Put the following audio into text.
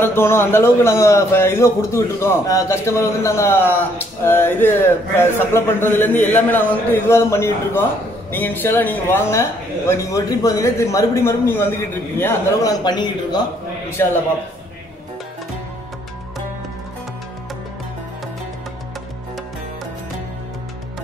தோணும். அந்த அளவுக்கு நாங்கள் இதுவாக கொடுத்துக்கிட்டு இருக்கோம். கஸ்டமர் வந்து நாங்கள் இது சப்ளை பண்ணுறதுலேருந்து எல்லாமே நாங்கள் வந்துட்டு இதுவாக தான் பண்ணிக்கிட்டு இருக்கோம். நீங்கள் இன்ஷால்லா நீங்கள் வாங்க, நீங்கள் ஒரு ட்ரிப் வந்தீங்கன்னா மறுபடியும் மறுபடியும் நீங்கள் வந்துக்கிட்டு இருப்பீங்க. அந்த அளவுக்கு நாங்கள் பண்ணிக்கிட்டு இருக்கோம். இன்ஷால்லா பார்ப்போம்.